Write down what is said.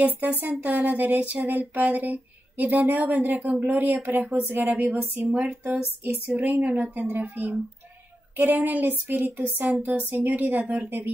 Y está sentado a la derecha del Padre, y de nuevo vendrá con gloria para juzgar a vivos y muertos, y su reino no tendrá fin. Creo en el Espíritu Santo, Señor y dador de vida.